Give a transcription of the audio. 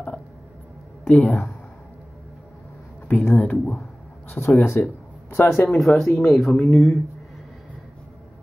Det her billede af et ur. Så trykker jeg send. Så har jeg sendt min første e-mail fra min nye.